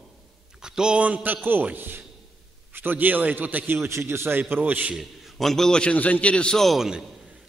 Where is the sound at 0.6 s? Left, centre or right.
Centre.